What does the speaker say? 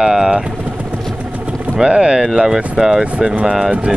Bella questa immagine.